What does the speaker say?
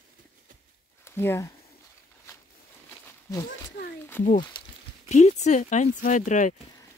Ja. Вот. Wo? Pilze 1, 2, 3.